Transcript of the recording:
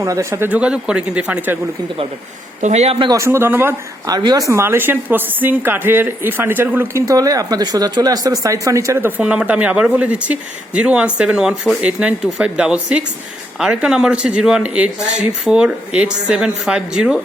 ওনাদের সাথে যোগাযোগ করে কিন্তু এই ফার্নিচারগুলো কিনতে পারবেন। তো ভাইয়া, আপনাকে অসংখ্য ধন্যবাদ। আর viewers, Malaysian processing কাঠের এই ফার্নিচারগুলো কিনতে হলে আপনাদের সোজা চলে আসতে হবে সাইদ ফার্নিচারে। তো ফোন নাম্বারটা আমি আবারও বলে দিচ্ছি, 01714892566। আরেকটা নাম্বার হচ্ছে 018348750।